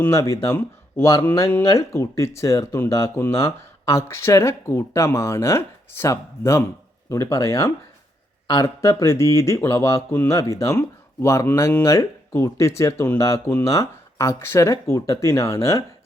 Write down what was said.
വിധം വർണ്ണങ്ങൾ കൂട്ടിച്ചേർത്തുണ്ടാക്കുന്ന അക്ഷരക്കൂട്ടമാണ് ശബ്ദം. കൂടി പറയാം. അർത്ഥപ്രതീതി ഉളവാക്കുന്ന വിധം വർണ്ണങ്ങൾ കൂട്ടിച്ചേർത്തുണ്ടാക്കുന്ന അക്ഷരക്കൂട്ടത്തിനാണ്.